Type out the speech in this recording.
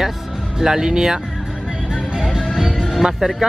La línea más cercana.